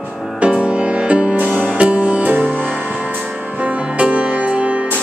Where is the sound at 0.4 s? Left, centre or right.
Right.